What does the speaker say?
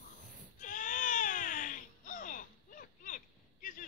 Dang! Oh, look, look. Gives you